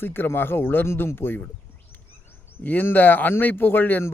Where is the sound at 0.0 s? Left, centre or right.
Left.